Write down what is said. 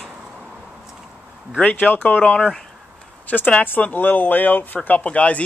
Great gel coat on her. Just an excellent little layout for a couple guys.